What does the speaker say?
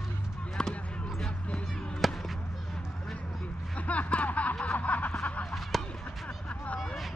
Yeah, if in that case, we'll rest a bit.